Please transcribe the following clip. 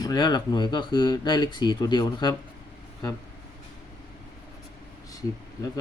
แล้วหลักหน่วยก็คือได้เลข4ตัวเดียวนะครับ ครับ10แล้วก็